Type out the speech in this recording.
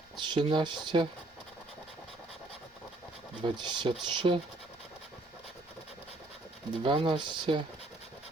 13, 23, 12.